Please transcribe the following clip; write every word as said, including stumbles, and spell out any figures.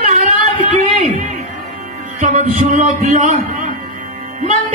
महाराज की शब्द सुन लो दिया। मन।